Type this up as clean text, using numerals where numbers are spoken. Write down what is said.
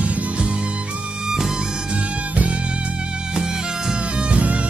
(no speech)